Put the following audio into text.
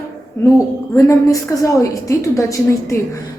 Ну, ви нам не сказали, йти туди чи не йти.